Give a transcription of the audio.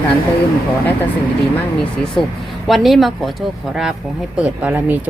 ฐานเติมขอได้แต่สิ่งดีๆมั่งมีสีสุข วันนี้มาขอโชคขอราบขอให้เปิดบารมี